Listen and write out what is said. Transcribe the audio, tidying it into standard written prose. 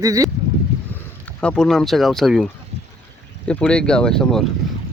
तिची हा पूर्ण आमच्या गावचा व्ह्यू. ते पुढे एक गाव आहे समोर.